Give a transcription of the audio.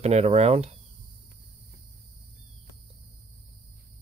It around.